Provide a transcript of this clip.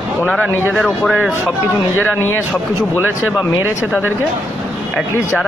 ওনারা নিজেদের ওপরে সব কিছু নিজেরা নিয়ে সব কিছু বলেছে বা মেরেছে তাদেরকে। অ্যাটলিস্ট যারা।